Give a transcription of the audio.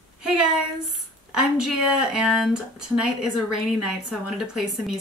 Hey guys, I'm Gia, and tonight is a rainy night, so I wanted to play some music.